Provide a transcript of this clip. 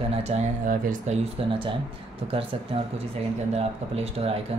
करना चाहें या फिर इसका यूज़ करना चाहें तो कर सकते हैं। और कुछ ही सेकंड के अंदर आपका play store icon.